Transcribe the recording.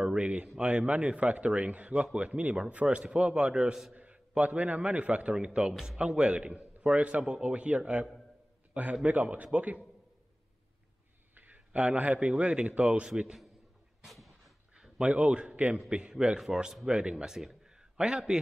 Really, I am manufacturing Rockbullet Mini Forestry forwarders, but when I'm manufacturing those, I'm welding. For example, over here I have Megamax bogie, and I have been welding those with my old Kemppi Weldforce welding machine. I have been